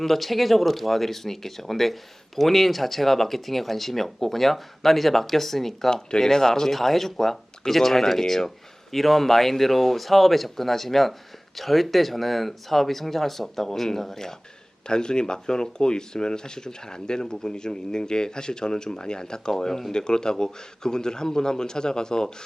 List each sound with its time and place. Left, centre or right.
0.0 s speech: centre
5.9 s speech: left
14.8 s speech: left
19.9 s speech: left